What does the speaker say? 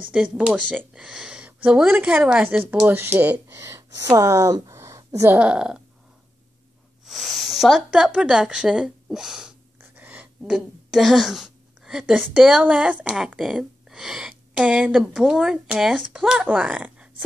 This bullshit. So we're going to categorize this bullshit from the fucked up production, the stale ass acting, and the boring ass plot line.